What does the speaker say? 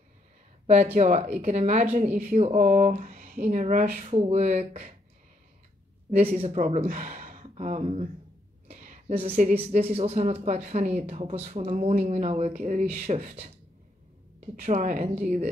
But yeah, you can imagine if you are in a rush for work, this is a problem. As I said, this is also not quite funny at 4:30 in the morning when I work early shift to try and do this.